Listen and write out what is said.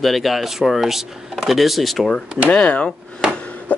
That I got as far as the Disney store. Now,